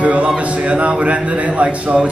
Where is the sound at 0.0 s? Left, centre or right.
Right.